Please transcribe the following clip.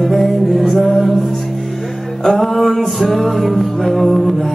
In his arms until you flow.